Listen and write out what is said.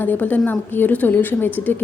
അതേപോലെ തന്നെ നമുക്ക് ഈ ഒരു സൊല്യൂഷൻ വെച്ചിട്ട്